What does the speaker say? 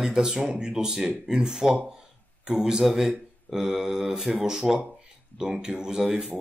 Validation du dossier. Une fois que vous avez fait vos choix, donc vous avez